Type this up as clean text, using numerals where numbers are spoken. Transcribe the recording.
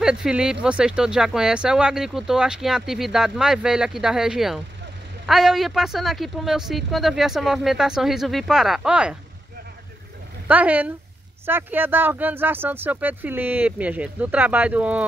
Pedro Felipe, vocês todos já conhecem, é o agricultor, acho que em atividade mais velha aqui da região. Aí eu ia passando aqui pro meu sítio, quando eu vi essa movimentação, resolvi parar. Olha, tá vendo? Isso aqui é da organização do seu Pedro Felipe, minha gente, do trabalho do homem.